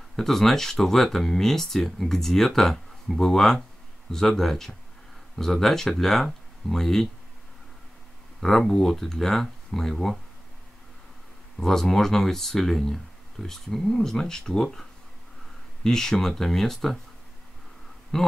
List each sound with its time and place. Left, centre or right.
0.1 s speech: centre
8.4 s speech: centre
11.6 s speech: centre
18.1 s speech: centre